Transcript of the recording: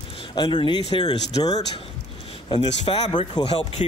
Underneath here is dirt, and this fabric will help keep